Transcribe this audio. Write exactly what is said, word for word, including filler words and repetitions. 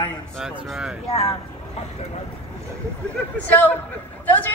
That's right. Yeah. So those are.